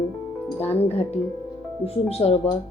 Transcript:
Danghati, Kusum Sarobar.